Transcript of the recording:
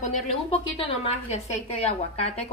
Ponerle un poquito nomás de aceite de aguacate.